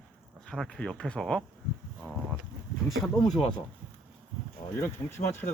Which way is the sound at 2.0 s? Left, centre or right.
Left.